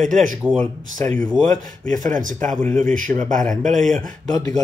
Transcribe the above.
Egy lesgól-szerű volt, ugye Ferenci távoli lövésébe Bárány beleér, de addig.